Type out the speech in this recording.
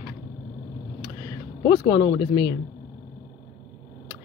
But what's going on with this man?